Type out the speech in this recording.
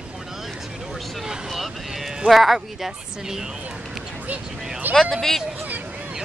Where are we, Destiny? We're at the beach.